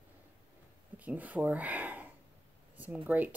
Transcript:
Looking for some great